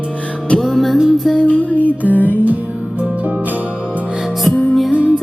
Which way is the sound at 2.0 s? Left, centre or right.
Left.